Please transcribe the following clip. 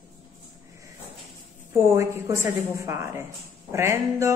Poi che cosa devo fare? Prendo.